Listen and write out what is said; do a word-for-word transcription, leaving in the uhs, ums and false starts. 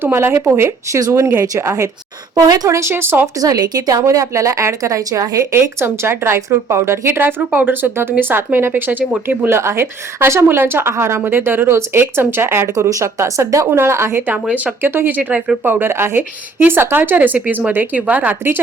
तुम्हाला हे पोहे शिजवून घ्यायचे आहेत. पोहे थोडेसे सॉफ्ट झाले की त्यामध्ये आपल्याला ॲड करायचे आहे एक चमचा dry fruit powder. ही dry fruit powder सुद्धा तुम्ही सात महिन्यापेक्षा जी मोठी मुलं आहेत अशा मुलांच्या आहारामध्ये दररोज एक चमचा ॲड करू शकता. सध्या उन्हाळा आहे, त्यामुळे शक्यतो ही जी dry fruit powder आहे ही सकाळच्या रेसिपीजमध्ये किंवा रात्रीच्या.